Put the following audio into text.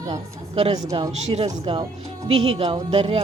Karasgaon, Shirasgaon, Vihigaon, Darya.